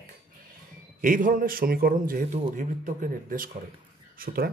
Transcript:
এই ধরনের সমীকরণ যেহেতু অধিবৃত্তকে নির্দেশ করে, সুতরাং